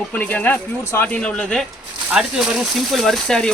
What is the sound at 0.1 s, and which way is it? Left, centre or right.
Speech, left.